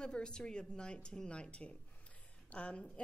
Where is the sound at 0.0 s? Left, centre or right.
Centre.